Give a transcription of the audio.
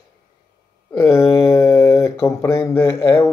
Comprende, è